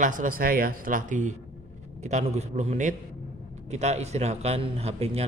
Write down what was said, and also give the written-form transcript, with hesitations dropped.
Setelah selesai ya, setelah kita nunggu 10 menit, kita istirahatkan HP-nya.